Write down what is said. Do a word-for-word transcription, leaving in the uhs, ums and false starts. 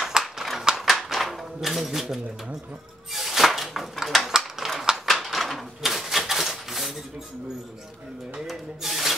जो मर्जी कर लेना है थोड़ा।